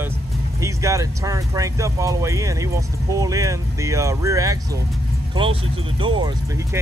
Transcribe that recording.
He's got it turned cranked up all the way in. He wants to pull in the rear axle closer to the doors, but he can't.